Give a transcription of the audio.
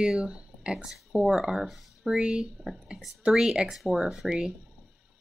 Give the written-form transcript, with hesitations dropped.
X4 are free, or X3, X4 are free.